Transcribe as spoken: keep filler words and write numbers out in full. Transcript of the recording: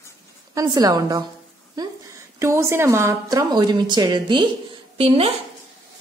മനസ്സിലാവുണ്ടോ? ടൂസിനെ മാത്രം ഒരുമിച്ച് എഴുതി, പിന്നെ.